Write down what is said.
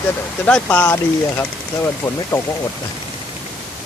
จะได้ปลาดีอะครับ ถ้าวันฝนไม่ตกก็อดนะ